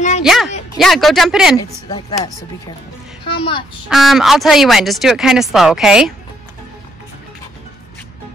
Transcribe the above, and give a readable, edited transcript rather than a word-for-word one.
Yeah, go dump it in. It's like that, so be careful. How much? I'll tell you when. Just do it kind of slow, okay?